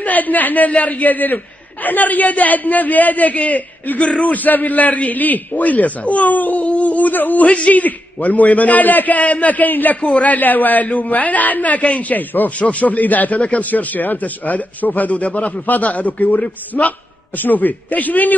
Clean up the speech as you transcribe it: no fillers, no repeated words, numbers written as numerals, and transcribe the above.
ما عندنا إحنا لا رياضة، إحنا الرياضة عندنا في هذاك القروسه بالله يرضي عليه. ويلي يا صاحبي. وهز يدك. والمهم أنا لا ما كاين لا كورة لا والو، ما كاين شيء. شوف شوف شوف الإذاعات، أنا كنشيرشي انت شوف هادو دابا راه في الفضاء، هادو كيوريك السماء شنو فيه. تشبيني.